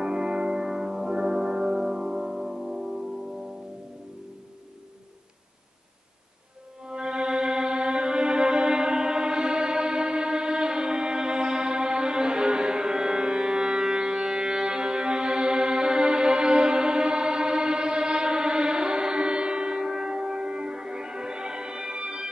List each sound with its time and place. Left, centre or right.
0.0 s music: centre
6.8 s music: right